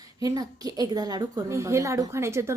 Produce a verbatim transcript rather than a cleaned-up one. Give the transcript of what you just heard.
हे नक्की एकदा लाडू करून हे लाडू खाण्याचे तर.